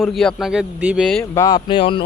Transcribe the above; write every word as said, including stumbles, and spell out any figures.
মুরগি আপনাকে দিবে বা আপনি অন্য।